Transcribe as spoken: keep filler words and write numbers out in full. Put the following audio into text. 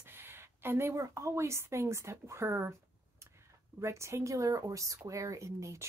And they were always things that were rectangular or square in nature.